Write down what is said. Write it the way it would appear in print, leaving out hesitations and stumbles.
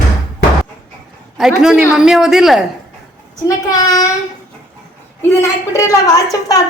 ಆಯ್ತು, ನಿಮ್ಮ ಮಮ್ಮಿ ಓದಿಲ್ಲ. ಚಿನ್ನಕ್ಕ, ಇದನ್ನ ಹಾಕ್ಬಿಟ್ರಲ್ಲ, ಭಾಳ ಚುಪ್ಪ.